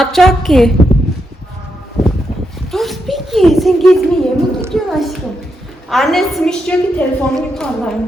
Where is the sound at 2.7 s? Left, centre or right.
Centre.